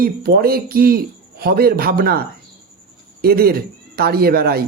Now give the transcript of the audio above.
পরে কি হবের ভাবনা এদের তাড়িয়ে বেড়ায়।